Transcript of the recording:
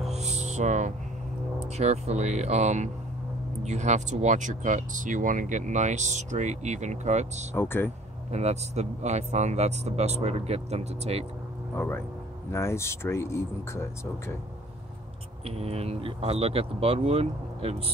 So, carefully, you have to watch your cuts. You want to get nice, straight, even cuts. Okay. And I found that's the best way to get them to take. All right. Nice, straight, even cuts. Okay. And I look at the budwood. It's